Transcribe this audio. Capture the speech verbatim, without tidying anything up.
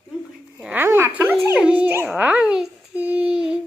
মিষ্টি, মিষ্টি।